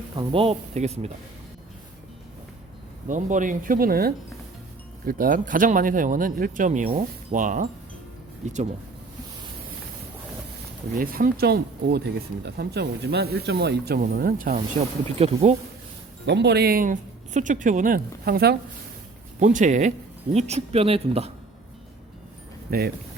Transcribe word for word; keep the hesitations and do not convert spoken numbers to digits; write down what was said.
방법 되겠습니다. 넘버링 튜브는 일단 가장 많이 사용하는 일 점 이오와 이 점 오, 여기 삼 점 오 되겠습니다. 삼 점 오지만 일 점 오와 이 점 오는 잠시 옆으로 비껴두고, 넘버링 수축 튜브는 항상 본체의 우측변에 둔다. 네.